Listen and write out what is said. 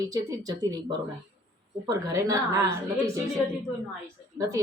નીચેથી જ જતી રહી બરોડા, ઉપર ઘરે ના નથી જઈ શકી. નથી.